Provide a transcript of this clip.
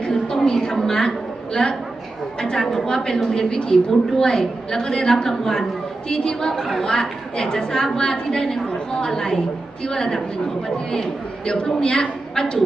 คือต้องมีธรรมะ และ อาจารย์บอกว่าเป็นโรงเรียนวิถีพุทธด้วย แล้วก็ได้รับรางวัลที่ว่าขออะอยากจะทราบว่าที่ได้ในหัวข้ออะไร ที่ว่าระดับหนึ่งของประเทศ เดี๋ยวพรุ่งนี้ป้าจุ๋ม